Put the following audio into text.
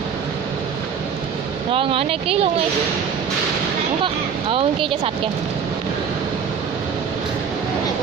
Rồi ngồi đây ký luôn đi. Không có. Bên kia cho sạch kìa.